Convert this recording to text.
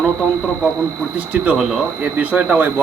গণতন্ত্র কখন প্রতিষ্ঠিত হলো এ বিষয়টা ওই।